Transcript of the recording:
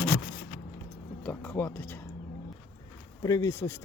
Так, хватить. Привіз ось.